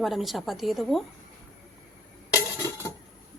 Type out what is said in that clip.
এবার আমি চাপা দিয়ে দেবো।